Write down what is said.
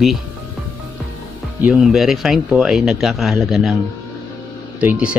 Yung very fine po ay nagkakahalaga ng 27.